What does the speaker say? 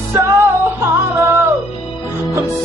So hollow. I'm